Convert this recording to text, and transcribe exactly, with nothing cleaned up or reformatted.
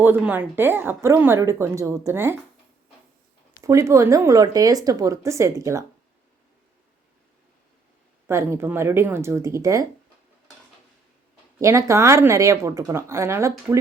போதுமான்ட்டு அப்புறம் மறுபடியும் கொஞ்சம் ஊற்றுனேன். புளிப்பு வந்து உங்களோட டேஸ்ட்டை பொறுத்து சேர்த்திக்கலாம். பாருங்கள், இப்போ மறுபடியும் கொஞ்சம் ஊற்றிக்கிட்டேன். ஏன்னா காரம் நிறையா போட்டுக்கிறோம், அதனால் புளி.